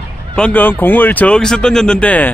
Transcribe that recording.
방금 공을 저기서 던졌는데.